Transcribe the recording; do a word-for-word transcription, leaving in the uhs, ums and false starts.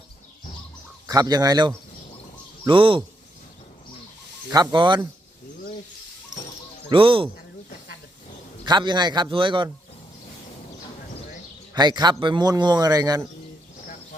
ขับยังไงเร็ว ลู ขับก่อน ลู ขับยังไงขับสวยก่อน ให้ขับไปม้วนงวงอะไรงั้น